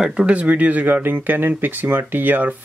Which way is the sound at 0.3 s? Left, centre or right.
Right.